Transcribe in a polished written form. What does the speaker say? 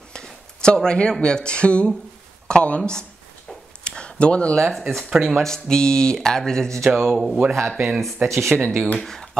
So right here we have two columns. The one on the left is pretty much the average Joe, what happens that you shouldn't do.